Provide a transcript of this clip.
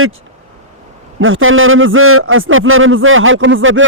Muhtarlarımızı, esnaflarımızı, halkımızla bir